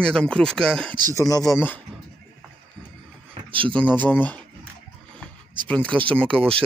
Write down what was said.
Tą krówkę trzytonową z prędkością około